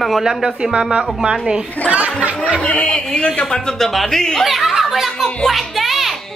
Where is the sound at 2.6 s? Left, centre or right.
Left.